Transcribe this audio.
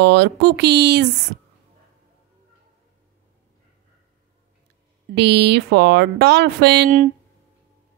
For cookies. D for dolphin.